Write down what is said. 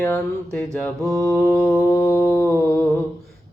আনতে যাব।